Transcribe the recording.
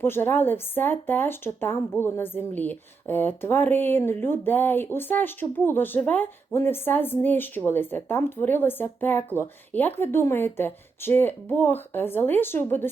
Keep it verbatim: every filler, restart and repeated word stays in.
Пожирали все те, що там було на землі. Е, Тварин, людей, усе, що було живе, вони все знищувалися, там творилося пекло. І як ви думаєте, чи Бог е, залишив би до